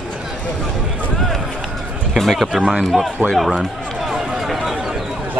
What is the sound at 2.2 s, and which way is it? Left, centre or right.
Speech, centre.